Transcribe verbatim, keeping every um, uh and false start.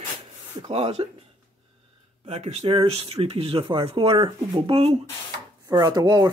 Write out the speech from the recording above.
The closet. Back of stairs, three pieces of five quarter. Boom, boom, boom. Fur out the wall with.